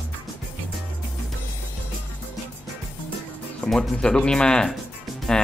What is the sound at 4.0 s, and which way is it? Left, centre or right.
Speech, centre.